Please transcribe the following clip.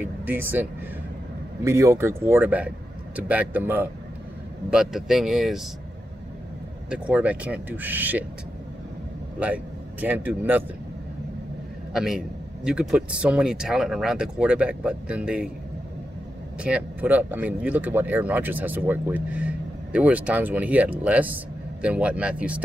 Decent, mediocre quarterback to back them up. But the thing is, the quarterback can't do shit. Like, can't do nothing. I mean, you could put so many talent around the quarterback, but then they can't put up. I mean, you look at what Aaron Rodgers has to work with. There was times when he had less than what Matthew